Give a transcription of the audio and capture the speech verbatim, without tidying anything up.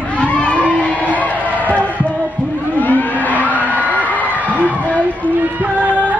Pada dunia, sampai kita.